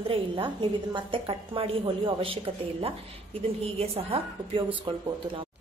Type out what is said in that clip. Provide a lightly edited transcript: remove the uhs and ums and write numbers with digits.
ಇಲ್ಲ, ನೀವು ಇದನ್ನ ಮತ್ತೆ ಕಟ್ ಮಾಡಿ ಹೊಲಿಯೋ ಅವಶ್ಯಕತೆ ಇಲ್ಲ. ಇದನ್ನ ಹೀಗೆ ಸಹ ಉಪಯೋಗಿಸ್ಕೊಳ್ಬೋದು ನಾವು.